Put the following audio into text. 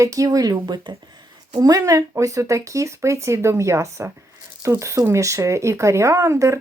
Які ви любите. У мене ось отакі спеції до м'яса. Тут суміш і коріандр,